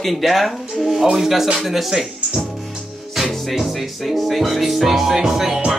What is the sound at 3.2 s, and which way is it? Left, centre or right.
Music, centre.